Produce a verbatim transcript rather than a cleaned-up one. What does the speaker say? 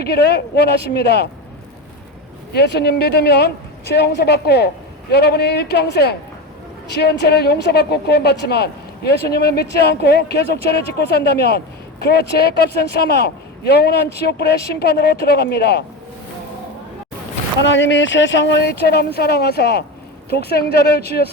기를 원하십니다. 예수님 믿으면 죄 용서받고 여러분이 일평생 지은 죄를 용서받고 구원받지만 예수님을 믿지 않고 계속 죄를 짓고 산다면 그 죄의 값은 사망, 영원한 지옥불의 심판으로 들어갑니다. 하나님이 세상을 이처럼 사랑하사 독생자를 주셨.